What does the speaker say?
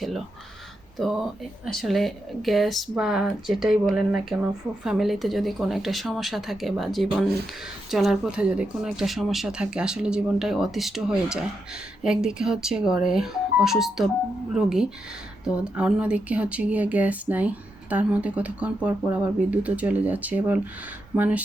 ছিল। তো আসলে গ্যাস বা যেটাই বলেন না কেন, ফ্যামিলিতে যদি কোনো একটা সমস্যা থাকে বা জীবন চলার পথে যদি কোনো একটা সমস্যা থাকে, আসলে জীবনটাই অতিষ্ঠ হয়ে যায়। একদিকে হচ্ছে ঘরে অসুস্থ রোগী, তো অন্যদিকে হচ্ছে গিয়ে গ্যাস নাই, তার মধ্যে কতক্ষণ পর পর আবার বিদ্যুৎও চলে যাচ্ছে। এবার মানুষ।